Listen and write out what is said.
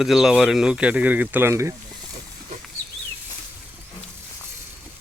జిల్లా వారి new category గిత్తలండి.